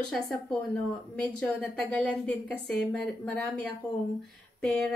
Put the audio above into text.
Siya sa puno. Medyo natagalan din kasi marami akong pera.